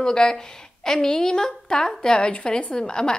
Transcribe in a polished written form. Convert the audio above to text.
Lugar é mínima, tá? A diferença,